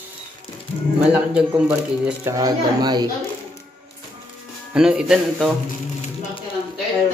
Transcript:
Malaki dyan kong barkillas tsaka gamay. Ano, ito na to?